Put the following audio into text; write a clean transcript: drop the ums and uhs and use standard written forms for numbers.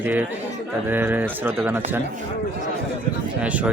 দিয়ে তাদের শ্রদ্ধা জানাচ্ছেন। শহীদ।